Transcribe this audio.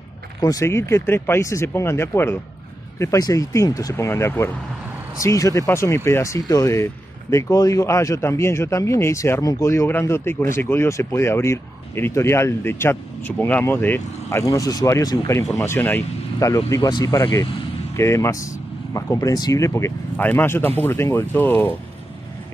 Conseguir que tres países se pongan de acuerdo, tres países distintos se pongan de acuerdo. Sí, yo te paso mi pedacito del código, ah, yo también, y ahí se arma un código grandote y con ese código se puede abrir el historial de chat, supongamos, de algunos usuarios y buscar información ahí. Lo explico así para que quede más comprensible, porque además yo tampoco lo tengo del todo.